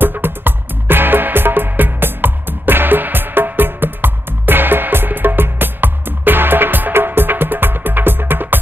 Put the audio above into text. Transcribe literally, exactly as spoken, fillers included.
(no speech)